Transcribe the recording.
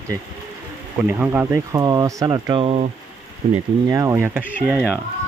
Ces kuv niam ho nqa tau ib qho xab los rau tus niam tus nyab uas yog Kaj Siab yom.